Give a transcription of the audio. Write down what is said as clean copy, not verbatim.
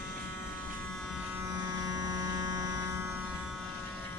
(no speech)